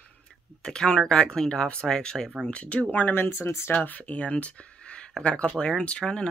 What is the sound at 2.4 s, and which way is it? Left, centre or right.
Speech, left.